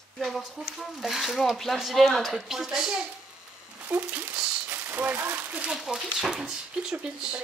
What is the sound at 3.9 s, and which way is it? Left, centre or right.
Speech, right.